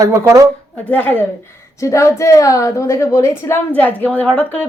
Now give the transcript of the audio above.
একবার করো। দেখা যাবে। সেটা হচ্ছে তোমাদেরকে বলেছিলাম যে আজকে আমাদের হঠাৎ করে।